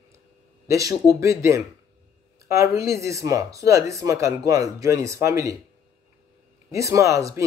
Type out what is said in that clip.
They should obey them and release this man so that this man can go and join his family. This man has been